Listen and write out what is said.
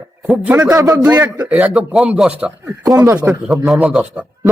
খুব মানে তারপর দুই এক একদম কম 10টা। কম 10টা। সব নর্মাল 10টা।